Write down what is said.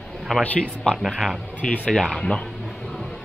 ทามาชิสปอตนะครับที่สยามเนาะ